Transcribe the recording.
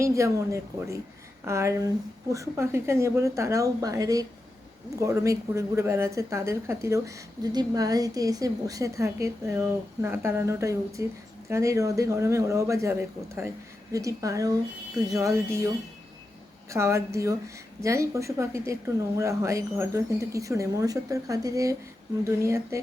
যা মনে করি। আর পশু পাখিকে নিয়ে বলে, তারাও বাইরে গরমে ঘুরে ঘুরে বেড়াচ্ছে, তাদের খাতিরেও যদি বাড়িতে এসে বসে থাকে তো না তাড়ানোটাই উচিত, কারণ এই রোদে গরমে ওরাও বা যাবে কোথায়? যদি পারো একটু জল দিও, খাবার দিও। জানি পশু পাখিতে একটু নোংরা হয় ঘরদোর, কিন্তু কিছু নেই, মনুষ্যত্বের খাতিরে দুনিয়াতে।